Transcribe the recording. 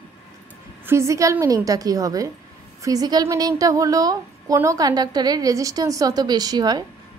Physical মিনিংটা কী হবে? Physical মিনিংটা হলো কোনো কন্ডাক্টরের রেজিস্ট্যান্স যত বেশি হয়।